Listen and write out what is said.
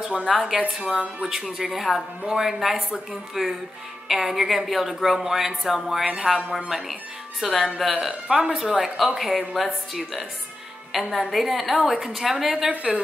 Will not get to them, which means you're gonna have more nice looking food and you're gonna be able to grow more and sell more and have more money. So then the farmers were like, okay, let's do this. And then they didn't know it contaminated their food.